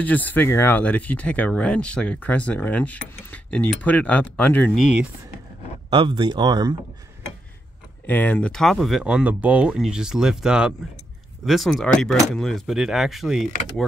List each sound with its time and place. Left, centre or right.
0.0 s speech: left
5.9 s speech: right
8.1 s speech: left
8.5 s speech: centre
9.0 s speech: centre
9.8 s speech: centre
12.7 s speech: centre